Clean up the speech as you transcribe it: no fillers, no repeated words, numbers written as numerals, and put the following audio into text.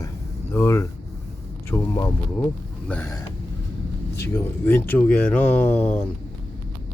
늘 좋은 마음으로. 네. 지금 왼쪽에는.